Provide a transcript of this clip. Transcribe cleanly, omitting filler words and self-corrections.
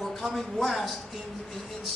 Were coming west in